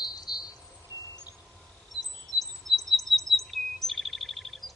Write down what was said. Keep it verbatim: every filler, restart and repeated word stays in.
(no speech)